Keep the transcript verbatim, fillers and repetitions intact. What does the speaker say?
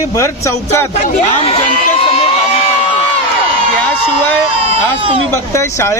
भर चौकात आम जनतेसमोर झाली पाहिजे. त्याशिवाय आज तुम्ही बघताय शाळे.